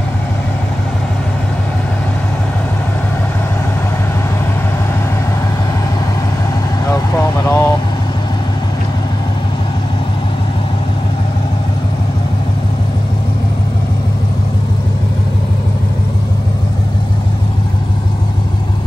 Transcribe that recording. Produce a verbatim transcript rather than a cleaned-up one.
No chrome at all.